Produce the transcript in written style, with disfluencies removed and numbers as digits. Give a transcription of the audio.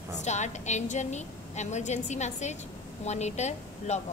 Start end journey, emergency message, monitor, log.